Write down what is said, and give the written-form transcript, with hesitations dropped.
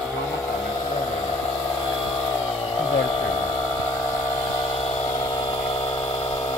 下りてる。